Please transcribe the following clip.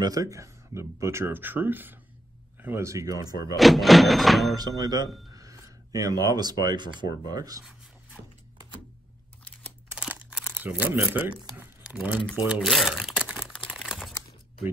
Mythic, the Butcher of Truth. What is he going for? About 20 bucks now or something like that. And Lava Spike for $4. So one mythic, one foil rare. We